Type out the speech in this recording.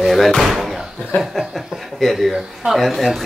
Det är väldigt många. Är det ju. En.